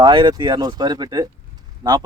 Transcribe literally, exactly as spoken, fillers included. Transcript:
ஆயிரத்தி இரநூறு square feet. நாற்பது.